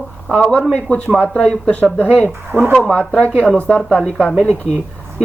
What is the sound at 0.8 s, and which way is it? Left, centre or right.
Speech, left.